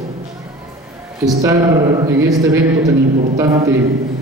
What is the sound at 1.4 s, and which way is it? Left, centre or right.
A woman's voice, centre.